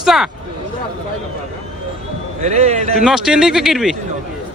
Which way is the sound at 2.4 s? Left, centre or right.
Right.